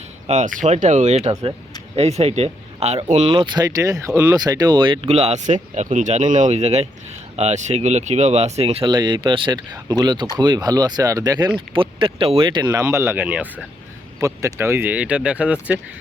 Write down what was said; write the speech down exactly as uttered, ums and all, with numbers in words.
হ্যাঁ, ছয়টা ওয়েট আছে এই সাইডে, আর অন্য সাইডে অন্য সাইডে ওয়েটগুলো আছে, এখন জানি না ওই জায়গায় সেগুলো কীভাবে আছে। ইনশাল্লাহ এই পাশেরগুলো তো খুবই ভালো আছে। আর দেখেন প্রত্যেকটা ওয়েটের নাম্বার লাগানি আছে প্রত্যেকটা, ওই যে এটা দেখা যাচ্ছে।